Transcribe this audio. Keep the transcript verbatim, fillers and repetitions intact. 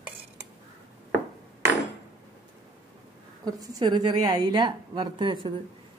കുറച്ച് ചെറിയ ചെറിയ അയില വറുത്ത് വെച്ചത്.